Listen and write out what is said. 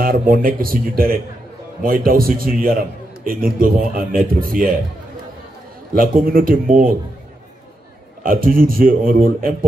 Naar moo nekk suñu deret, mooy daw si suñu yaram, et nous devons en être fiers. La communauté maure a toujours joué un rôle important.